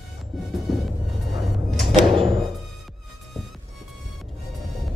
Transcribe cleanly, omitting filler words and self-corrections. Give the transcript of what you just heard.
(no speech)